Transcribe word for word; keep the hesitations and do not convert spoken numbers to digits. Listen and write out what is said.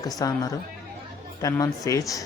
ఇస్తా అన్నారు. Ten months age.